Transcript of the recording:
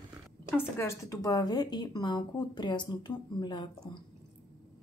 А сега ще добавя и малко от прясното мляко.